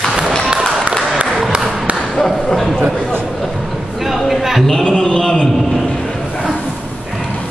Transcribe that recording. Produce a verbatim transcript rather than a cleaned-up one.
Eleven eleven.